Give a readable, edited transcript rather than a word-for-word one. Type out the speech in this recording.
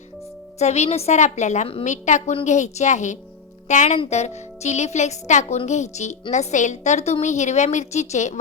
चवीनुसार आपल्याला मीठ टाकून घ्यायचे आहे. त्यानंतर चिली फ्लेक्स टाकून घ्यायची, नसेल तर तुम्ही हिरव्या मिरचीचे.